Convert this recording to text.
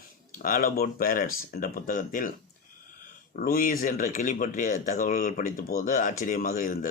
All about parrots என்ற புத்தகத்தில் Lewis என்ற கிளி பற்றிய தகவல்கள் படித்தபோது ஆச்சரியமாக இருந்தது.